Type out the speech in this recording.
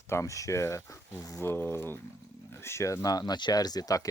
Там ще на черзі, так.